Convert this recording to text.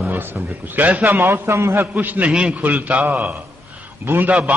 मौसम है कुछ। कैसा मौसम है कुछ नहीं खुलता, बूंदा।